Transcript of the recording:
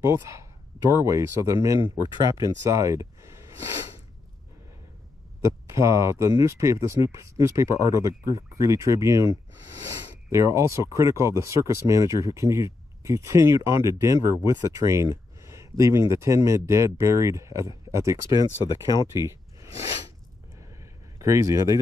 Both doorways, so the men were trapped inside. The newspaper, this newspaper article, the Greeley Tribune, they are also critical of the circus manager who continued on to Denver with the train, leaving the 10 men dead buried at the expense of the county. Crazy. They